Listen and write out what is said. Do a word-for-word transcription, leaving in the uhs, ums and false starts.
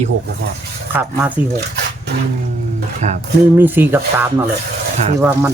หกบ่พ่อ ครับมาสี่หก อืมครับ มีมีสี่กับสามนั่นแหละ ครับ ที่ว่ามัน